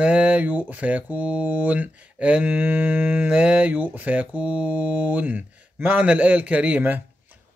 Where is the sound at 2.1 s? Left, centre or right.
Right.